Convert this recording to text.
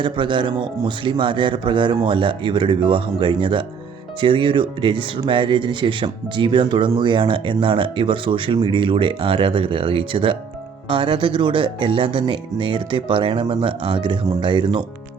ആചാരപ്രകാരമോ മുസ്ലിം ആചാരപ്രകാരമോ അല്ല ഇവരുടെ വിവാഹം കഴിഞ്ഞത്. ചെറിയൊരു രജിസ്റ്റർ മാരേജിന് ശേഷം ജീവിതം തുടങ്ങുകയാണ് എന്നാണ് ഇവർ സോഷ്യൽ മീഡിയയിലൂടെ ആരാധകരെ അറിയിച്ചത്. ആരാധകരോട് എല്ലാം തന്നെ നേരത്തെ പറയണമെന്ന് ആഗ്രഹമുണ്ടായിരുന്നു.